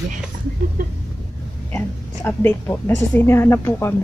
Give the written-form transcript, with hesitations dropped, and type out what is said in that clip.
Yes. Yan. Sa update po. Nasa sinehan na po kami.